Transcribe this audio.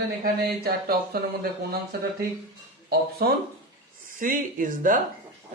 এখানে এই চারটে অপশনের মধ্যে কোন আনসারটা ঠিক? Option C is the